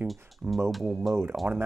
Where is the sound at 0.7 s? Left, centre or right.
Centre.